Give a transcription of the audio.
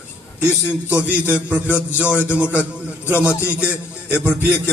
Ishin këto vite përplot ngjarje dramatike e përpjekje.